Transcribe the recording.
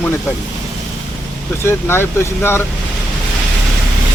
म्हणण्यात आली. तसेच नायब तहसीलदार.